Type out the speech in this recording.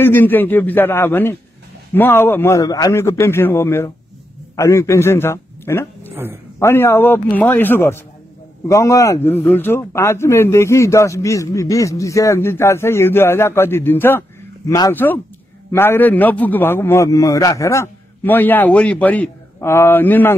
एक दिन चाहिँ के विचार आयो भने म अब आर्मीको पेन्सन हो, मेरो आर्मीको पेन्सन छ हैन, अनि अब म यसो गर्छु, गाउँ गाउँ डुल्छु, 5 रुपियाँदेखि 10 20 20 200 400 1 2 हजार कति दिन्छ माग्छु, मागेर नपुग्नु भएको म राखेर म यहाँ वरिपरि निर्माण।